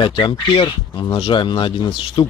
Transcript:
5 ампер умножаем на 11 штук.